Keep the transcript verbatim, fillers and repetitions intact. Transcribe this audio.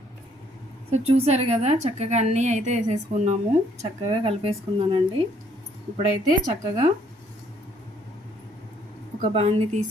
So చూసారు కదా, చక్కగా అన్నీ అయితే వేసేసుకున్నాము, చక్కగా కలిపేసుకున్నానండి. ఇప్పుడైతే చక్కగా ఒక బాండి తీసి.